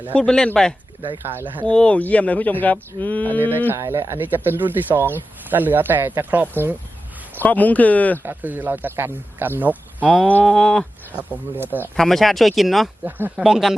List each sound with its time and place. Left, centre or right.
0.2 s speech: centre
1.2 s speech: right
1.6 s speech: centre
3.8 s speech: right
4.4 s speech: right
7.4 s speech: centre
8.2 s speech: right
10.4 s speech: centre
11.5 s speech: right
11.9 s speech: centre
13.1 s speech: right
13.4 s speech: centre